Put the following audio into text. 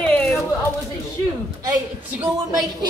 Oh, was it shoe? Hey, to go with my.